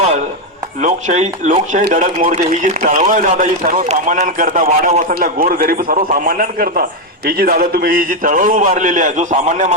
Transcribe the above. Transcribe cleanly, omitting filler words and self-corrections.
लोकशाही धडक मोर्चा ही जी चळवळ दादा, ही सर्वसामान्यांकरता, वाड्या वस्त्यातल्या गोर गरीब सर्वसामान्यांकरता ही जी दादा तुम्ही ही जी चळवळ उभारलेली आहे, जो सामान्य.